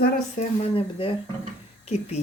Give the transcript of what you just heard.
Зараз все в мене буде кипіти.